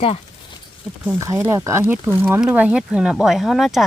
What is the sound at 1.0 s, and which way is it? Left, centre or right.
Speech, centre.